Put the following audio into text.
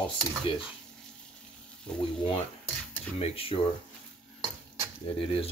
Saucy dish, but we want to make sure that it is